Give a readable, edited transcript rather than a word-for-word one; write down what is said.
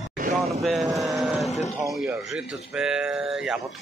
སྒང་ནས་དཔེ་དེ་མཐོང་ཡོད། རི་དེ་ཚོ་དཔེ་ཡག་པོ་མཐོང་།